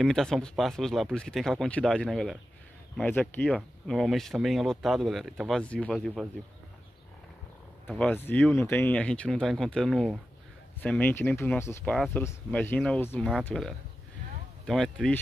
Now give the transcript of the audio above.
Alimentação pros pássaros lá, por isso que tem aquela quantidade, né, galera? Mas aqui, ó, normalmente também é lotado, galera. E tá vazio, vazio, vazio. Tá vazio, não tem, a gente não tá encontrando semente nem pros nossos pássaros. Imagina os do mato, galera. Então é triste.